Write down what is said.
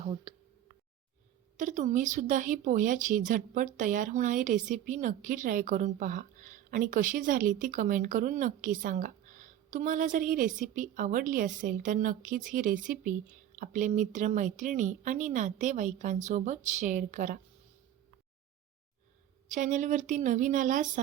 आहोत. तर तुम्हीसुद्धा ही पोह्याची झटपट तयार होणारी रेसिपी नक्की ट्राय करून पहा आणि कशी झाली ती कमेंट करून नक्की सांगा. तुम्हाला जर ही रेसिपी आवडली असेल तर नक्कीच ही रेसिपी आपले मित्र, मैत्रिणी आणि नातेवाईकांसोबत शेअर करा. चॅनलवरती नवीन आला असाल.